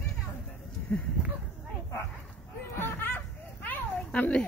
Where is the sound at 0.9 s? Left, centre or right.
Left.